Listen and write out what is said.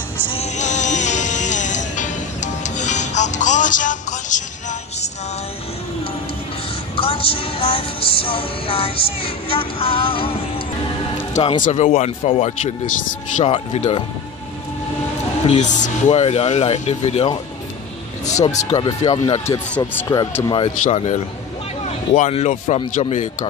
A Kojak country lifestyle. Country life is so nice. Yeah. Thanks everyone for watching this short video. Please go ahead and like the video. Subscribe if you have not yet subscribed to my channel. One love from Jamaica.